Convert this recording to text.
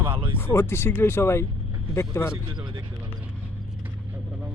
ভালো হইছে। অতি শীঘ্রই সবাই দেখতে পারবে। শীঘ্রই সবাই দেখতে পাবে।